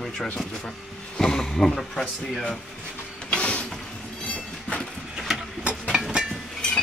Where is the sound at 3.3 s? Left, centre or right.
Left.